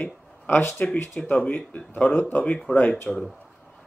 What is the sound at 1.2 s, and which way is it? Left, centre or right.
Speech, left.